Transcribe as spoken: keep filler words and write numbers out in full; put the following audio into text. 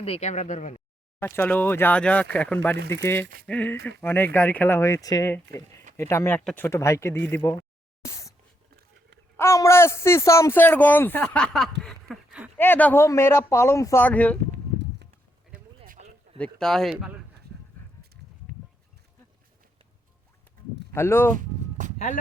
Camera ধরবেন। চলো যাওয়া যাক এখন বাড়ির দিকে। অনেক গাড়ি খেলা হয়েছে। এটা আমি একটা ছোট ভাইকে দিয়ে দিব। আমরা এসছি সামশেরগঞ্জ। এ দেখো, মেরা পালং শাক है, देखता है। হ্যালো।